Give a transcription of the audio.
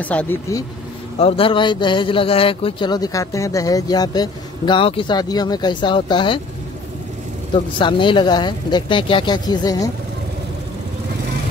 शादी थी। और उधर भाई दहेज लगा है कुछ, चलो दिखाते हैं दहेज यहाँ पे गांव की शादियों में कैसा होता है। तो सामने ही लगा है, देखते हैं क्या क्या चीज़ें हैं।